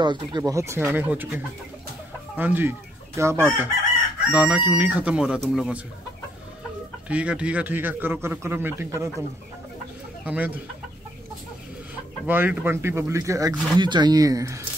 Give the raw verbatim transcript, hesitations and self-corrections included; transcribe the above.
आजकल के बहुत सियाने हो चुके हैं। हाँ जी, क्या बात है, दाना क्यों नहीं ख़त्म हो रहा तुम लोगों से? ठीक है ठीक है ठीक है, करो करो करो, मीटिंग करो तुम। हमें वाइट बंटी बबली के एग्स भी चाहिए।